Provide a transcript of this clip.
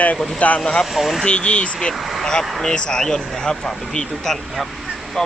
ร์กดติดตามนะครับของวันที่ 21 นะครับเมษายนนะครับฝากพี่ๆทุกท่านนะครับ